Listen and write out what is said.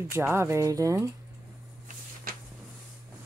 Good job, Aiden.